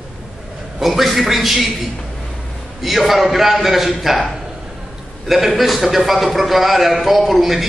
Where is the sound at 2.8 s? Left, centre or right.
Centre.